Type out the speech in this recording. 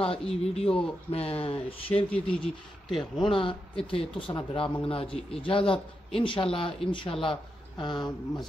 ایہہ ویڈیو میں شیئر کیتی جی۔ تے ہن اتھے تساں نا بھرا منگنا جی اجازت۔ انشاءاللہ، انشاءاللہ۔